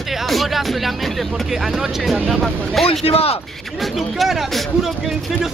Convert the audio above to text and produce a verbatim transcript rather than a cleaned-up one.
Ahora solamente porque anoche andaba con ella. ¡Última! Mirá tu cara, te juro que en serio.